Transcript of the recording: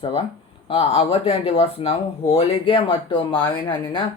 ಅವತ್ತಿನ ದಿವಸ ನಾವು ಹೋಳಿಗೆ ಮತ್ತು ಮಾವಿನ ಹಣ್ಣಿನ.